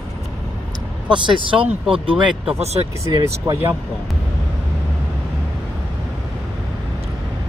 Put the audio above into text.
Forse sono un po' duretto, forse perché si deve squagliare un po'.